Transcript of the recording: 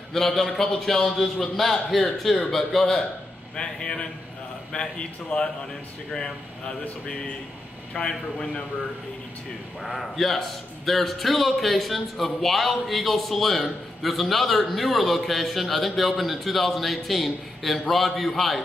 Then I've done a couple challenges with Matt here too, but go ahead. Matt Hannon, Matt Eats a Lot on Instagram. This will be trying for win number 82. Wow. Yes, there's two locations of Wild Eagle Saloon. There's another newer location, I think they opened in 2018 in Broadview Heights.